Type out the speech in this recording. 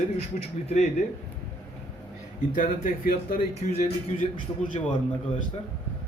3,5 litreydi. İnternette fiyatları 250-279 civarında arkadaşlar.